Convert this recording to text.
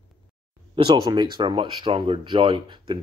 This also makes for a much stronger joint than